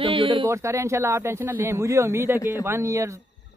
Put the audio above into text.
Computer course करें इंशाल्लाह, आप टेंशन ना लें। मुझे उम्मीद है कि 1 ईयर।